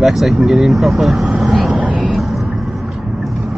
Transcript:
Back so you can get in properly. Thank you.